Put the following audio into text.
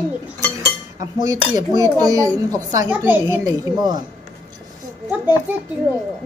A hmui tui a hmui tui in vawksa hi tui nih hi lei hi maw.